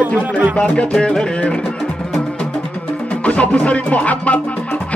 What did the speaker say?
Jum lay barke teel a réer ku sopp Serigne Mouhamad.